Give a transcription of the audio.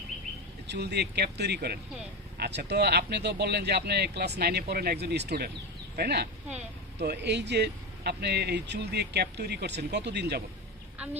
চুল দিয়ে ক্যাপ তৈরি করেন? হ্যাঁ। আচ্ছা, তো আপনি তো বললেন যে আপনি ক্লাস 9-এ পড়েন, একজন স্টুডেন্ট, তাই না? হ্যাঁ। তো এই যে আপনি এই চুল দিয়ে ক্যাপ তৈরি করছেন কতদিন যাবত? আমি